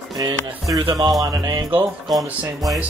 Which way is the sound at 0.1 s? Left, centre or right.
Right.